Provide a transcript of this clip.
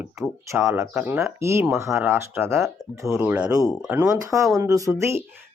ಚಾಲಕರನ್ನ ಈ ಮಹಾರಾಷ್ಟ್ರದ ಧುರುಳರು ಅನ್ನುವಂತಹ ಒಂದು ಸುದ್ದಿ.